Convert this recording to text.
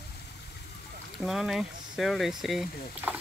No niin, se oli siinä.